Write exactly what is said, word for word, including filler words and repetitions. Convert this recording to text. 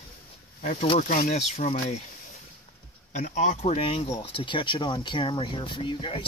I have to work on this from a an awkward angle to catch it on camera here for you guys.